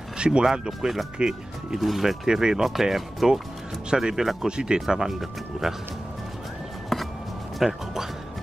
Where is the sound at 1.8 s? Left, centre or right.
Centre.